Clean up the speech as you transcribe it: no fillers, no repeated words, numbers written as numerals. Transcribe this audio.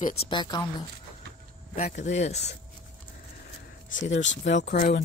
Fits back on the back of this. See, there's Velcro and